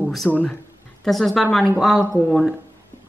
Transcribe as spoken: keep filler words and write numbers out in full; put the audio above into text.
Sun. Tässä olisi varmaan niin kuin alkuun.